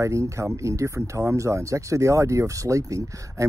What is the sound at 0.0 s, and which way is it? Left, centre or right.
Speech, right.